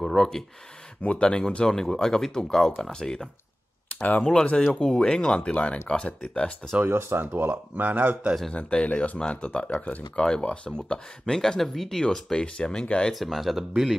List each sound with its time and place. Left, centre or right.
0.0 s speech: centre
1.0 s speech: left
1.7 s speech: centre
6.8 s speech: right
7.7 s speech: right
8.5 s speech: left
10.8 s speech: centre
13.1 s speech: centre